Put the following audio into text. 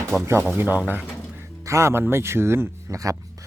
ความชอบของพี่น้องนะ ถ้ามันไม่ชื้นนะครับ